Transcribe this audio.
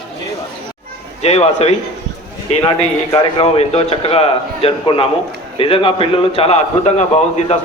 జై వాసవి. ఈనాటి ఈ కార్యక్రమం ఎంతో చక్కగా జరుపుకున్నాము. నిజంగా పిల్లలు చాలా అద్భుతంగా భగవద్గీత.